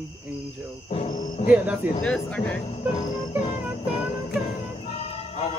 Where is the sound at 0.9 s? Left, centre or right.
Left.